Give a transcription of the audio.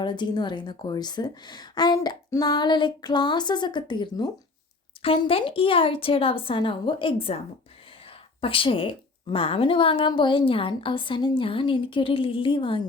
എന്ന് പറയുന്ന course. And നാളെ ലൈക്ക് ക്ലാസ്സസ് ഒക്കെ തീർന്നു. ആൻഡ് then ഈ ആഴ്ചയുടെ അവസാനമാകുമ്പോൾ എക്സാമും. പക്ഷേ മാമിന് വാങ്ങാൻ പോയ ഞാൻ അവസാനം എനിക്കൊരു ലില്ലി വാങ്ങി.